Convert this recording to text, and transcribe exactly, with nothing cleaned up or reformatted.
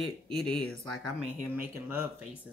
It, it is. Like, I'm in here making love faces.